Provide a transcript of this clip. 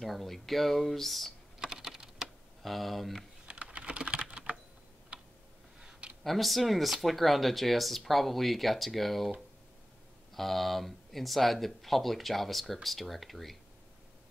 Normally goes. I'm assuming this flickeround.js has probably got to go inside the public JavaScript directory.